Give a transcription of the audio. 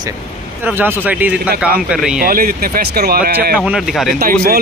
तरफ जहाँ सोसाइटीज इतना काम कर रही हैं, कॉलेज इतने फेस्ट करवा रहा है, बच्चे अपना हुनर दिखा रहे हैं,